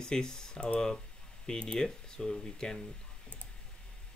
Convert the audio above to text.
This is our PDF, so we can.